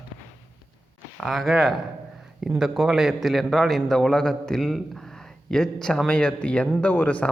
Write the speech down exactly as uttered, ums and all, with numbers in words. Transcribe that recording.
ஆக இந்த கோலயத்தில் என்றால் இந்த உலகத்தில் எச்சமயத்து எந்த ஒரு.